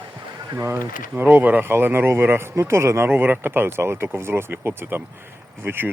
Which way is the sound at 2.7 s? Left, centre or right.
Right.